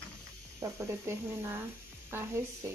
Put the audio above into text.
Pra poder terminar a receita.